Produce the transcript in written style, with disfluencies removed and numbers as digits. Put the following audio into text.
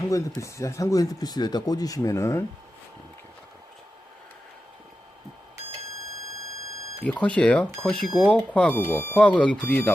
상구 handpiece, 상구 handpiece를 여기다 꽂으시면은 이게 컷이에요. 컷이고 코아그고, 코아그 여기 불이.